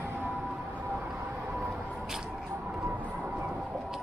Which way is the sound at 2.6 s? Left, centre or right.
Right.